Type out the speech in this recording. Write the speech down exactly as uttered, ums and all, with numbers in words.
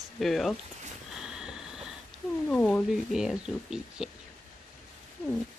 Söt. Åh, du är så fin tjej. Mm.